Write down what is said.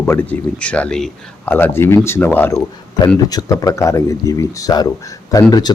లోబడి జీవించాలి. అలా జీవించిన వారు తండ్రి చిత్త ప్రకారంగా జీవించారు. తండ్రి చిత్త.